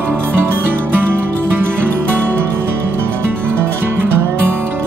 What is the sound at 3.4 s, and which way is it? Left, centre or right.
Music, right.